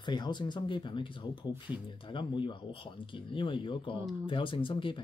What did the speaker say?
肥厚性心肌病咧，其實好普遍嘅，大家唔好以為好罕見，因為如果個肥厚性心肌病。